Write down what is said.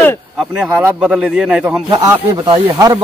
अपने हालात बदल लीजिए, नहीं तो हम। आप ये बताइए, हर।